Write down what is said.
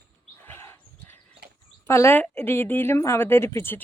പല രീതിയിലും അവതരിപ്പിച്ചിട്ടുണ്ട്.